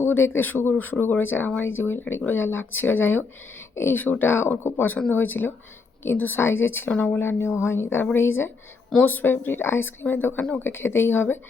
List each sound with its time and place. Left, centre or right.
0.0 s speech: left
7.2 s speech: left